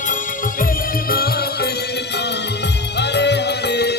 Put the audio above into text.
Krishna Krishna, Hare Hare.